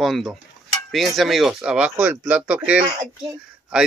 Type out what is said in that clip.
Fondo. Fíjense, amigos, abajo del plato aquel hay.